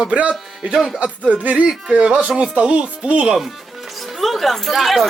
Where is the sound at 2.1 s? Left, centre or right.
Right.